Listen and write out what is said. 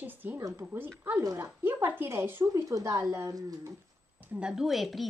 Cestina un po' così. Allora, io partirei subito da due.